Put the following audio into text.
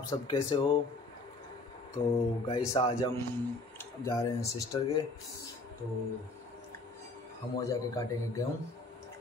आप सब कैसे हो? तो गाइस आज हम जा रहे हैं सिस्टर के, तो हम वहाँ जाके काटेंगे गेहूँ।